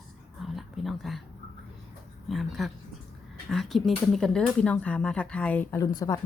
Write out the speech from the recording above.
เอาละพี่น้องค่ะ งามคัก อ่ะคลิปนี้จะมีกันเด้อพี่น้องค่ะมาทักทายอรุณสวัสดิ์